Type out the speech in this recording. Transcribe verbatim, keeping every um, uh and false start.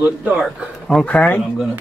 Look dark. Okay. But I'm gonna.